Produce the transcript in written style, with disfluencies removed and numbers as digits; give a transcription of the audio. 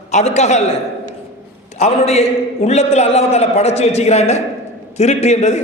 அதுக்காக அல்ல. அவனுடைய உள்ளத்தில் அல்லாஹ் தஆலா படைச்சு வச்சுக்கிறான் என்ன, திருட்டு என்றது.